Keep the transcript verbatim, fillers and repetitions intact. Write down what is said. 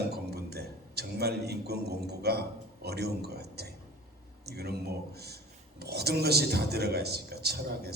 공부인데 정말 인권 공부가 어려운 것 같아요. 이거는 뭐 모든 것이 다 들어가 있으니까 철학에서.